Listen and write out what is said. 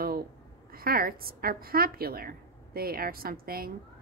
Hearts are popular. They are something